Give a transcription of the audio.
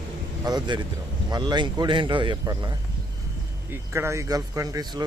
అదో దరిద్రం. మళ్ళీ ఇంకోటి ఏంటో చెప్పన్నా, ఇక్కడ ఈ గల్ఫ్ కంట్రీస్లో.